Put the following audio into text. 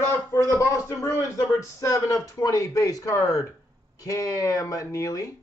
Off for the Boston Bruins, numbered 7 of 20, base card, Cam Neely.